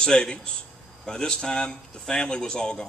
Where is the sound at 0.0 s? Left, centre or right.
Left.